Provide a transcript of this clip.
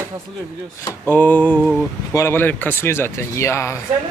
Kasılıyor biliyorsun. Oo, bu arabalar hep kasılıyor zaten. Ya.